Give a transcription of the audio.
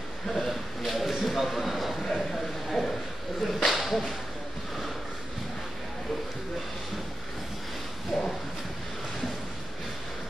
Yeah, it's.